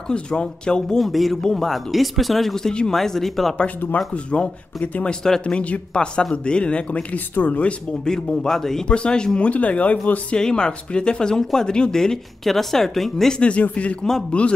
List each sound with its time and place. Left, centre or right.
0.1 s speech: centre
0.9 s speech: centre
4.1 s speech: left
4.7 s speech: left
8.0 s speech: centre
8.8 s speech: centre
9.5 s speech: left
10.3 s speech: centre
13.3 s speech: left